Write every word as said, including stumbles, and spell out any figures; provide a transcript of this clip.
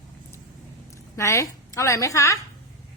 ไหน อร่อยไหมคะ